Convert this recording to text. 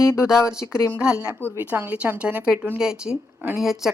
ही दुधावरची cream घालण्यापूर्वी चांगली चमच्याने फेटून घ्यायची आणि हे.